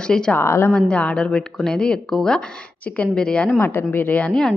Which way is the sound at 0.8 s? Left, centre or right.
Left.